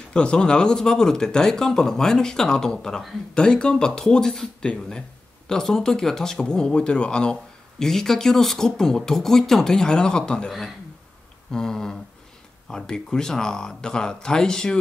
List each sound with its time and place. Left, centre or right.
0.1 s speech: centre
11.5 s speech: centre